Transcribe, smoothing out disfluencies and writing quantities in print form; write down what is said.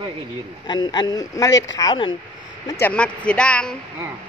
ยอีหลีน่ะ อันเมล็ดขาวนั่น มันจะมักสิด่าง